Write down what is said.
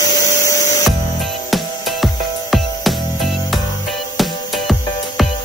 (no speech)